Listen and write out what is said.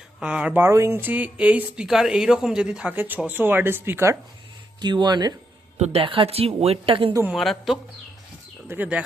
আর 12 ইঞ্চি এই স্পিকার এইরকম যদি থাকে 600 ওয়াটের স্পিকার Q1-এর, তো দেখাচ্ছি ওয়েটটা কিন্তু মারাত্মক। দেখে।